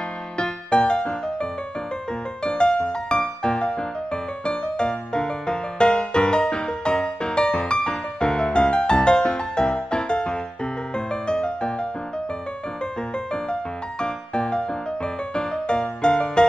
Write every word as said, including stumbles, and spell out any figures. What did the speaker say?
(no speech)